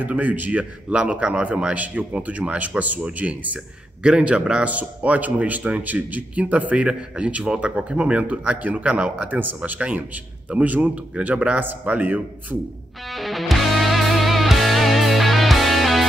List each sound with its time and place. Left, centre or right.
0.0 s speech: right
1.2 s speech: right
9.2 s speech: right
9.6 s speech: right
13.0 s music: centre